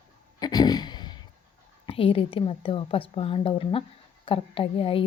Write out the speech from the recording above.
ಈ ರೀತಿ ಮತ್ತೆ ವಾಪಸ್ ಪಾಂಡವ್ರನ್ನ ಕರೆಕ್ಟಾಗಿ.